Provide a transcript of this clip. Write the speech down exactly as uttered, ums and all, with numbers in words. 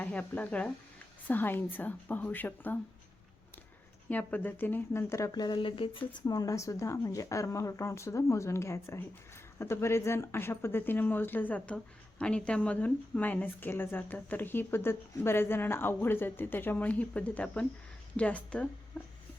आहे आपला गळा सहा इंच, पाहू शकता या पद्धतीने. नंतर आपल्याला लगेचच मोंढासुद्धा म्हणजे आर्महोल राऊंडसुद्धा मोजून घ्यायचं आहे. आता बरेच जण अशा पद्धतीने मोजलं जातं आणि त्यामधून मायनस केलं जातं, तर ही पद्धत बऱ्याच जणांना अवघड जाते, त्याच्यामुळे ही पद्धत आपण जास्त.